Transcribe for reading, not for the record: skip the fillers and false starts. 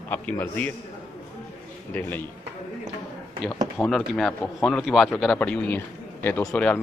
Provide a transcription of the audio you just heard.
आपकी मर्ज़ी है, देख लें। ये होनर की, मैं आपको होनर की वाच वगैरह पड़ी हुई हैं, ये 200 रियाल।